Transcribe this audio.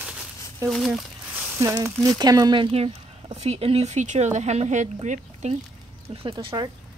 Over here, my new cameraman here. A new feature of the hammerhead grip thing. Looks like a shark.